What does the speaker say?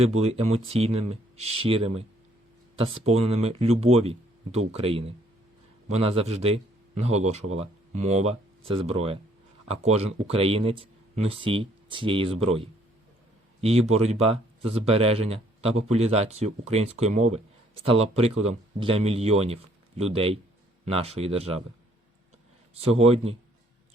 Були емоційними, щирими та сповненими любові до України. Вона завжди наголошувала: мова – це зброя, а кожен українець – носій цієї зброї. Її боротьба за збереження та популяризацію української мови стала прикладом для мільйонів людей нашої держави. Сьогодні.